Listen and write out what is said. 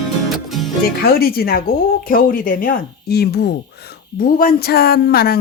이제 가을이 지나고 겨울이 되면 이 무 반찬만한.